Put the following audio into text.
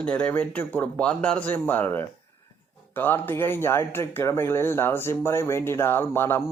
நிறைவேற்றி கொடுப்பார் நரசிம்மர். கார்த்திகை ஞாயிற்றுக்கிழமைகளில் நரசிம்மரை வேண்டினால் மனம்